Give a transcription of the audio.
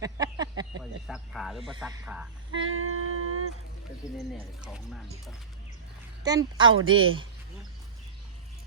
ว่าจะซักผ้าหรือบ่ซักผ้า แต่ที่แน่ๆ เข้าห้องน้ำอยู่ก่อน เต้นเอาเด้